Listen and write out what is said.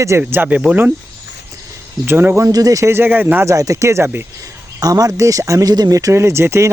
যাবে বলুন? জনগণ যদি সেই জায়গায় না যায় তো কে যাবে? আমার দেশ, আমি যদি মেট্রো রেলে যেতেই।